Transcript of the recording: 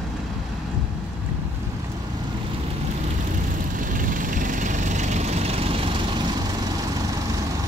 (no speech)